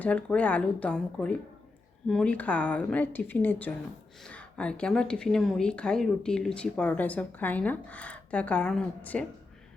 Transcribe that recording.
ঝাল করে আলুর দম করি, মুড়ি খাওয়া হবে মানে টিফিনের জন্য আর কি। আমরা টিফিনে মুড়ি খাই, রুটি লুচি পরোটা এসব খাই না। তার কারণ হচ্ছে।